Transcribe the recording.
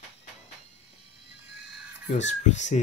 You see.